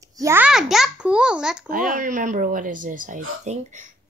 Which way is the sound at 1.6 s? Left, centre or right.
Right.